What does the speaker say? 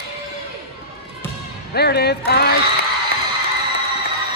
There it is, Kai.